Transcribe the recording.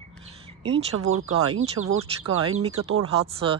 Ինչը որ կա, ինչը որ չկա, այն մի կտոր հացը,